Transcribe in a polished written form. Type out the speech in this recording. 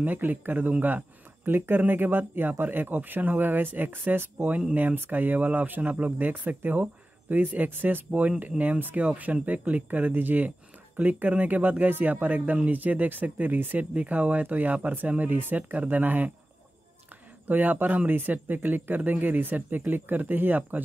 मैं क्लिक कर दूंगा। क्लिक करने के बाद यहाँ पर एक ऑप्शन होगा guys access point names का, ये वाला ऑप्शन आप लोग देख सकते हो। तो इस access point names के ऑप्शन पे क्लिक कर दीजिए। क्लिक करने के बाद गाइस यहाँ पर एकदम नीचे देख सकते हैं रीसेट लिखा हुआ है, तो यहाँ पर से हमें रीसेट कर देना है। तो यहाँ पर हम रीसेट पे क्लिक कर देंगे। रीसेट पे क्लिक करते ही आपका